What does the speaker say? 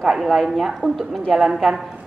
KI lainnya untuk menjalankan.